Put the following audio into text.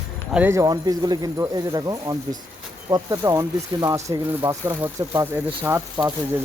আর এই যে ওয়ান পিসগুলি কিন্তু, এই যে দেখো ওয়ান পিস, প্রত্যেকটা ওয়ান পিস কিন্তু আসছে, এগুলো বাস করা হচ্ছে। প্লাস এই যে শার্ট, প্লাস এই যে।